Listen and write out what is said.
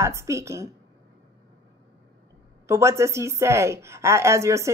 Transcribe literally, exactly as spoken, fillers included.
Speaking. But what does he say? As you're sitting